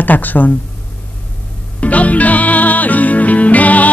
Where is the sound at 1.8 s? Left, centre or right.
Left.